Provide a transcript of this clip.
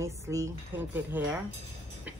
Nicely painted hair.